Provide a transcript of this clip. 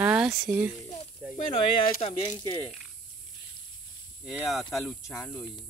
Ah, sí. Bueno, ella es también que ella está luchando y